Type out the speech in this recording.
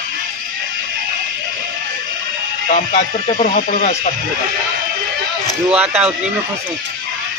कामकाज पर क्या प्रभाव पड़ रहा है इसका ठंड का? जो आता है उतनी में खुश हूँ।